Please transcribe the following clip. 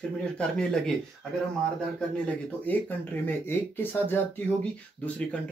करने लगे, अगर हम मारधाड़ करने लगे, तो एक कंट्री में एक के साथ ज्यादती होगी, दूसरी कंट्री।